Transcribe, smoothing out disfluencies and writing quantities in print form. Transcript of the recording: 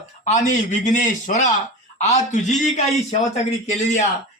आणि विघ्नेश्वरा, आज तुझी जी काही सेवा चाकरी केलेली आहे.